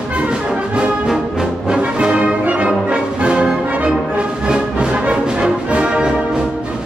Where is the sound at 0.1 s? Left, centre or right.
Right.